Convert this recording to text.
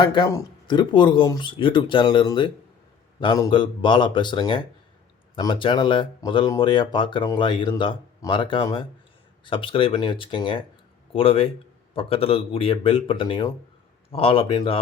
வணக்கம். Tiruppur Holmes YouTube சேனலிருந்து நான் உங்கள் பாலா பேசுகிறேங்க. நம்ம சேனலை முதல் முறையாக பார்க்குறவங்களா இருந்தால் மறக்காமல் சப்ஸ்கிரைப் பண்ணி வச்சுக்கோங்க. கூடவே பக்கத்தில் இருக்கக்கூடிய பெல் பட்டனையும் ஆல் அப்படின்ற.